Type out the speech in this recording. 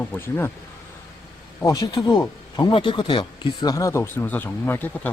보시면 시트도 정말 깨끗해요. 기스 하나도 없으면서 정말 깨끗하고.